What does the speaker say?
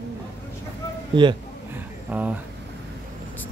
예. 아.